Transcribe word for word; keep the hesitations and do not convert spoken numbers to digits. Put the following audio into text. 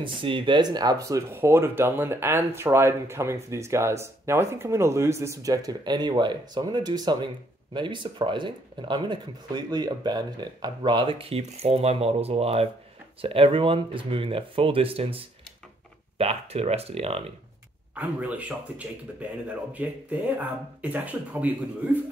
Can see there's an absolute horde of Dunland and Thrydan coming for these guys. Now I think I'm gonna lose this objective anyway, so I'm gonna do something maybe surprising, and I'm gonna completely abandon it. I'd rather keep all my models alive. So everyone is moving their full distance back to the rest of the army. I'm really shocked that Jacob abandoned that object there. Um, it's actually probably a good move.